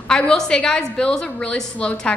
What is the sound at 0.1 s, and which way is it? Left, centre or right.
A woman's voice, centre.